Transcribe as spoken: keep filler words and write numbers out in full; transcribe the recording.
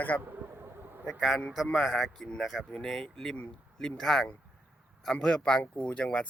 นะครับ ในการทำมาหากินนะครับ อยู่ในริมริมทาง อำเภอปางกูจังหวัด